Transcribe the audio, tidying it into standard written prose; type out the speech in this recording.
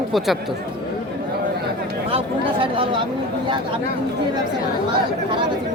75।